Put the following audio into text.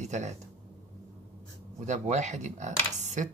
3، وده بواحد يبقى 6.